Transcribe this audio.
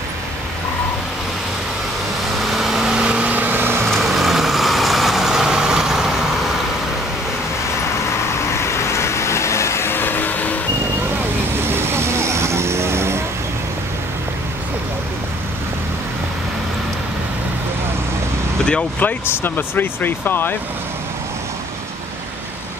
With the old plates, number 335.